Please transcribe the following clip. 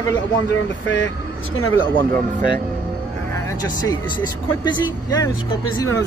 Have a little wander on the fair. Just going to have a little wander on the fair and just see. It's quite busy. Yeah, it's quite busy when I was